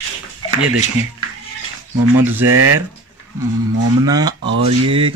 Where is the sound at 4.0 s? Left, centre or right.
Centre.